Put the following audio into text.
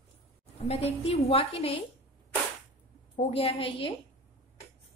मैं देखती हूँ हुआ कि नहीं, हो गया है ये।